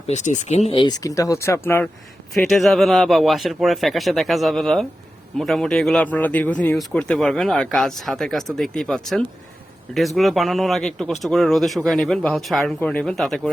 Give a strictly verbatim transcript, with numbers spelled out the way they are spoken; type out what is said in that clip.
Paste skin, এই স্কিনটা হচ্ছে আপনার ফেটে যাবে না বা ওয়াশের পরে ফ্যাকাশে দেখা যাবে না। মোটামুটি এগুলো আপনারা দীর্ঘদিন ইউজ করতে পারবেন। আর কাজ, হাতের কাজ তো দেখতেই পাচ্ছেন। ড্রেসগুলো বানানোর আগে একটু কষ্ট করে রোদে শুকায় নেবেন বা হচ্ছে আয়রন করে নেবেন, তাতে করে।